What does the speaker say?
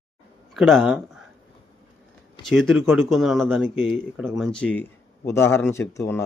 ఇక్కడ చేతులు కడుక్కుందని అన్నదానికి ఇక్కడ ఒక మంచి ఉదాహరణ చెప్తూ ఉన్నారు.